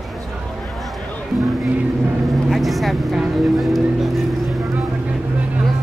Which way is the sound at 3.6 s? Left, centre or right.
Centre.